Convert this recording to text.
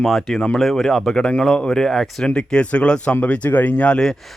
മാറ്റി നമ്മൾ ഒരു അപകടങ്ങളോ ഒരു ആക്സിഡൻറ്റ് കേസുകളോ സംഭവിച്ചു കഴിഞ്ഞാൽ.